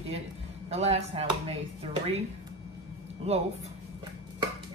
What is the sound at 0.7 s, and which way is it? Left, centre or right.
Speech, right.